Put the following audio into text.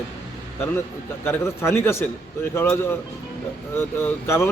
कारण कार्यकर्ता स्थानिक असेल तो एका वेळा कामामध्ये.